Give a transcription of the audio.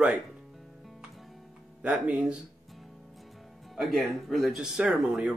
Rite. That means, again, religious ceremony or